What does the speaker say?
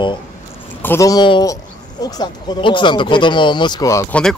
子供、奥さんと子供、奥さんと子供もしくは子猫。